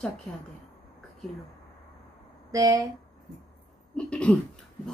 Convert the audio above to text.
시작해야 돼. 그 길로. 네.